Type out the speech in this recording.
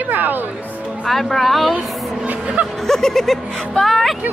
Eyebrows. Eyebrows. Bye.